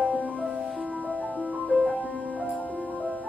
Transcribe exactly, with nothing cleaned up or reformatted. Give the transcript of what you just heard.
(no speech)